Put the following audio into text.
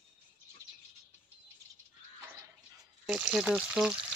देखिए दोस्तों।